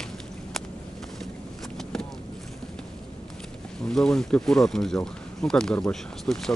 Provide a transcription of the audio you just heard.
Он довольно-таки аккуратно взял. Ну как горбач, 150.